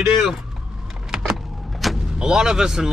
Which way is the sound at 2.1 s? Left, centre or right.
Centre.